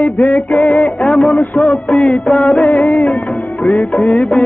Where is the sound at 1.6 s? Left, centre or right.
Left.